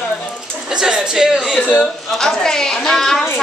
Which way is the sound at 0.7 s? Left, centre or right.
Centre.